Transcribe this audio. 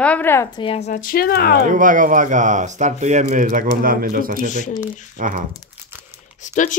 Dobra, to ja zaczynam. No i uwaga, uwaga, startujemy, zaglądamy do saszetek. Aha. 100.